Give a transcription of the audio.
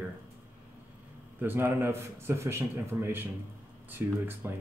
There's not enough sufficient information to explain.